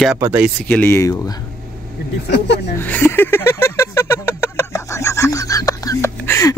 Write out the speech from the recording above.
क्या पता इसी के लिए ही होगा। 84.9।